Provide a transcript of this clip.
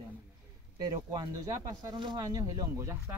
Pero cuando ya pasaron los años, el hongo ya está